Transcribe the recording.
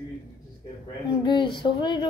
And guys, hopefully.